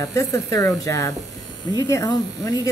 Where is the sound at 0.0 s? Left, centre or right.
Centre.